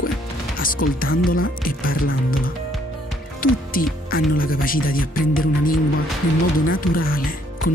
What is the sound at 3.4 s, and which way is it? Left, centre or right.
Speech, left.